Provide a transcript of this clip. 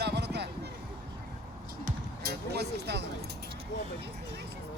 Да, ворота. Ось стали.